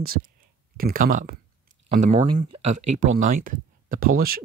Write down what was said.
Can come up. On the morning of April 9th, the Polish